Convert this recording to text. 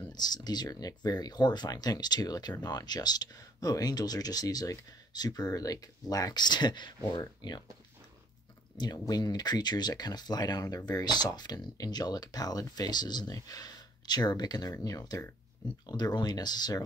These are like very horrifying things too. Like they're not just, oh, angels are just these like super like laxed or, you know, winged creatures that kind of fly down, and they're very soft and angelic, pallid faces, and they cherubic, and they're, you know, they're only necessarily